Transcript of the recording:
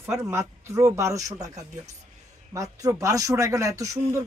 Offer মাত্র 1200 টাকা viewers, মাত্র 1200 টাকা হলে এত সুন্দর।